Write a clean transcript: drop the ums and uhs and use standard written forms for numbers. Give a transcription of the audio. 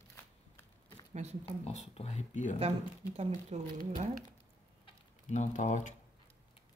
Mas não tá, Nossa, eu tô arrepiando. Não tá muito largo? Não, tá ótimo.